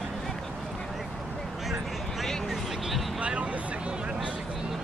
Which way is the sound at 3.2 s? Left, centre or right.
Right.